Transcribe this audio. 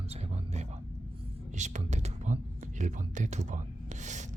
세 번, 네 번, 20번 때 두 번, 1번 때 두 번.